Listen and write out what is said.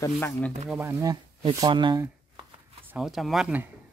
Cân nặng này cho các bạn nhé. Đây con 600W này.